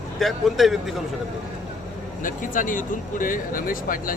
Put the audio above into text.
त्या कोणत्याही व्यक्ती करू शकत नाही. नक्कीच. आणि इथून पुढे रमेश पाटलां.